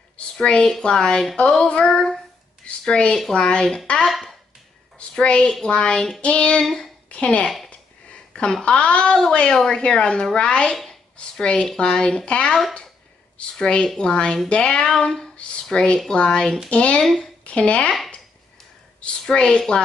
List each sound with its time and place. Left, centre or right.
0.4 s speech: centre
4.0 s speech: centre
4.9 s a woman's voice: centre
6.6 s speech: centre
7.1 s speech: left
13.6 s a woman's voice: centre
17.0 s speech: centre
17.5 s speech: left
19.2 s speech: centre